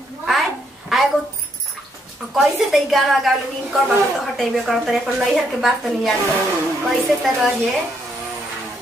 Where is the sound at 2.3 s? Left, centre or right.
Centre.